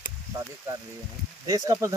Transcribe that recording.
शादी कर लिए हैं। देश का।